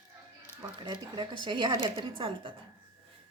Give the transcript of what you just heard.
वाकड्या तिकड्या कशाही आल्या तरी चालतात.